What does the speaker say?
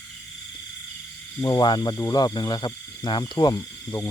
เมื่อวานมาดูรอบหนึ่งแล้วครับ น้ำท่วมลง